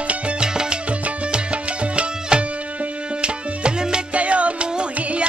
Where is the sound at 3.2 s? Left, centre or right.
Right.